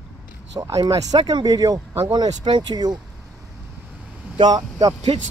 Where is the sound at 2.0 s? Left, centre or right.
Right.